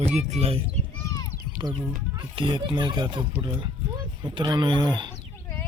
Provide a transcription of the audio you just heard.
बघितलाय, बघू किती येत नाही का तो पुढं मित्रांनो.